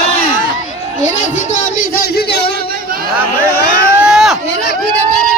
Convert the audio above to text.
એના સીધો અમી છે, શું કહેવું? એના ખુદ અમારા.